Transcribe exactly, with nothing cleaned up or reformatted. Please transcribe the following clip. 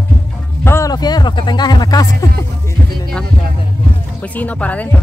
Todos los fierros que tengas en la casa. Ah. Pues sí, no para adentro.